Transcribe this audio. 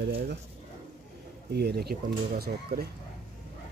जाएगा। ये देखिए पंजों का शौक करें।